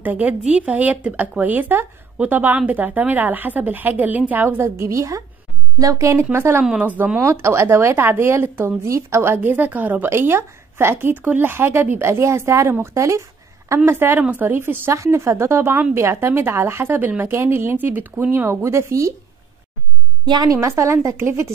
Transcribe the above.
المنتجات دي فهي بتبقى كويسة، وطبعا بتعتمد على حسب الحاجة اللي انت عاوزة تجيبيها. لو كانت مثلا منظمات أو أدوات عادية للتنظيف أو أجهزة كهربائية فأكيد كل حاجة بيبقى ليها سعر مختلف. اما سعر مصاريف الشحن فده طبعا بيعتمد على حسب المكان اللي انت بتكوني موجودة فيه. يعني مثلا تكلفة.